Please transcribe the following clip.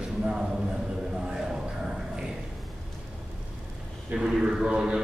None of them that live in Iowa currently. And when you were growing up,